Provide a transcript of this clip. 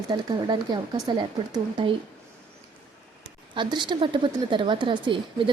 ఫలితాలు కలగడానికి అవకాశాలు ఏర్పడుతూ ఉంటాయి. అదృష్టం పట్టబోతున్న తర్వాత రాశి మిథున.